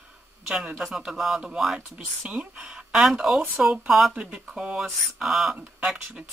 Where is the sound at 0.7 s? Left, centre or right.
Centre.